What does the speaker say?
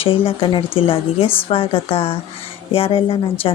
ಶೈಲಾ ಕನ್ನಡತಿ ಲಾಗಿಗೆ ಸ್ವಾಗತ. ಯಾರೆಲ್ಲ ನನ್ನ ಚಾನಲ್.